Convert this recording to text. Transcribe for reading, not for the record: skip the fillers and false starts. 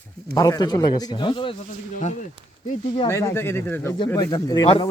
ভারতে চলে গেছে, হ্যাঁ। এইদিকে। আর।